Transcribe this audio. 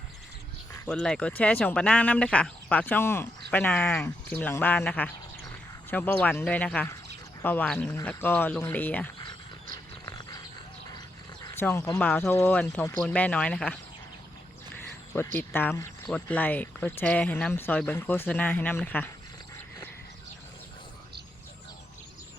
กดไลค์กดแชร์ช่องปะนางน้ำด้วยค่ะ ฝากช่องปะนางทีมหลังบ้านนะคะ ช่องประวันด้วยนะคะประวันแล้วก็ลุงเดีย ช่องของบ่าวโทนทองพูนแม่น้อยนะคะ กดติดตามกดไลค์กดแชร์ให้น้ำซอยเบิงโฆษณาให้น้ำนะคะ